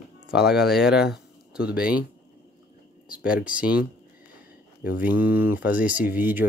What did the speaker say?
Fala galera, tudo bem? Espero que sim. Eu vim fazer esse vídeo.